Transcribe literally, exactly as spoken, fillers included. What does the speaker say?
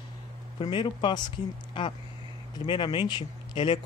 Primeiro passo que... Ah, primeiramente, ele é